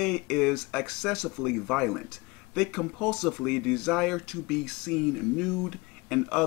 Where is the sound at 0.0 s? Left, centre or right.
Centre.